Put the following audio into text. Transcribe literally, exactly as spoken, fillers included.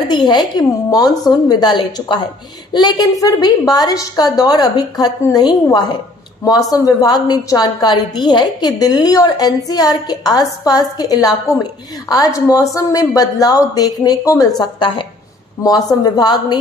दी है कि मानसून विदा ले चुका है, लेकिन फिर भी बारिश का दौर अभी खत्म नहीं हुआ है। मौसम विभाग ने जानकारी दी है कि दिल्ली और N C R के आसपास के इलाकों में आज मौसम में बदलाव देखने को मिल सकता है। मौसम विभाग ने।